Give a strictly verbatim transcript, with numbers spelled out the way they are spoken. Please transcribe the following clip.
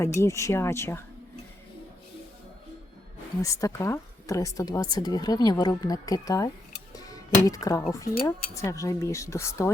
Дівчача. Ось така, триста двадцять дві гривні, виробник Китай. І від Крауф є, це вже більш достойно.